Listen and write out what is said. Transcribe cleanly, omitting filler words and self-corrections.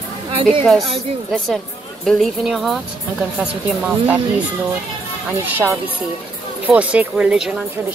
Because, listen, believe in your heart and confess with your mouth that He is Lord and you shall be saved. Forsake religion and tradition.